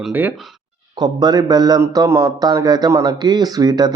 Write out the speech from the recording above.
కొబ్బరి బెల్లంతో మొత్తానికైతే మనకి స్వీట్ అయితే.